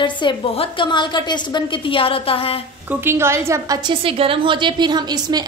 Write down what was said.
से बहुत कमाल का टेस्ट बन के तैयार होता है। कुकिंग ऑयल जब अच्छे से गर्म हो जाए फिर हम इसमें